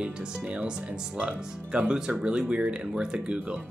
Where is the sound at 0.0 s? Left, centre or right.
Centre.